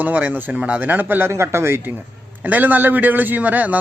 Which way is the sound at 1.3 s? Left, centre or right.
Right.